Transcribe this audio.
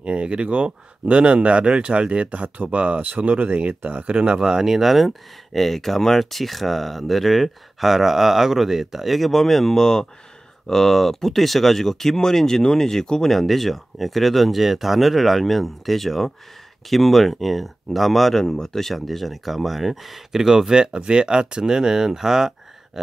예, 그리고 너는 나를 잘 대했다. הטובה 선으로 대했다. 그러나 ואני 나는 גמלתיך 너를 הרעה 악으로 대했다. 여기 보면 뭐 붙어 있어가지고 깃물인지 눈인지 구분이 안 되죠. 예, 그래도 이제 단어를 알면 되죠. 깃물, 예, נמר은 뭐 뜻이 안 되잖아요. גמל. 그리고 ואת 너는.